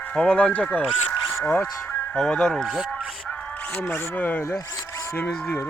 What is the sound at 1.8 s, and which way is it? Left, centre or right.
Music, left.